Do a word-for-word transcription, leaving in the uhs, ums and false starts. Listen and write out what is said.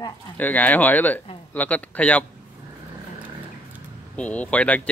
เออหงายหอยเลย แล้วก็ขยับ โอ้โหหอยดัง